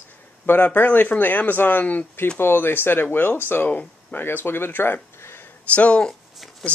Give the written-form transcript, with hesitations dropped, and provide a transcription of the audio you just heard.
But apparently from the Amazon people, they said it will, so I guess we'll give it a try. So, this